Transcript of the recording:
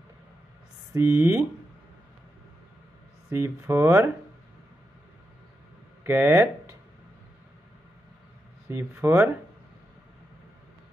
C, C for cat, C for.